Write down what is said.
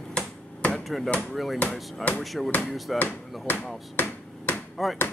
That turned out really nice. I wish I would have used that in the whole house. All right.